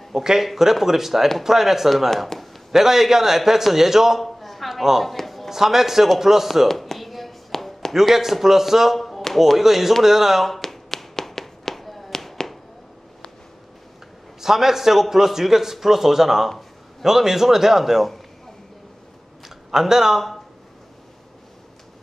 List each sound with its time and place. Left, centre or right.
0.1 s a man's voice: centre
2.7 s a man's voice: centre
4.2 s a sound: centre
5.5 s a man's voice: centre
6.7 s a sound: centre
8.1 s a man's voice: centre
8.9 s a sound: centre
9.6 s a man's voice: centre
10.5 s tap: centre
14.4 s a man's voice: centre
19.7 s a man's voice: centre